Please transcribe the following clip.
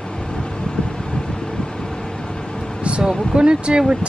So we're going to do it